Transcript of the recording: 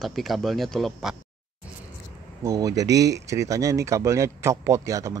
Tapi kabelnya tuh lepas. Oh, jadi ceritanya ini kabelnya copot ya teman.